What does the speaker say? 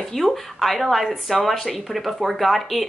If you idolize it so much that you put it before God, it